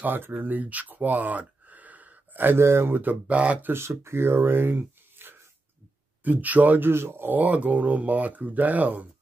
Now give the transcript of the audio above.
Socket in each quad. And then with the back disappearing, the judges are going to mark you down.